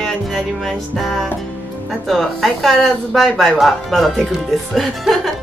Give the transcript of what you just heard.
ようになりました。あと相変わらずバイバイはまだ手首です。